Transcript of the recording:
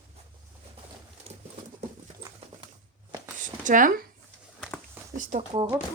Ще ось такого.